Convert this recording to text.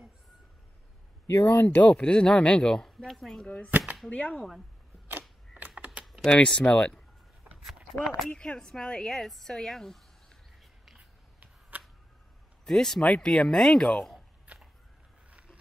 You're on dope. This is not a mango. That's mangoes. The young one. Let me smell it. Well, you can't smell it yet. It's so young. This might be a mango.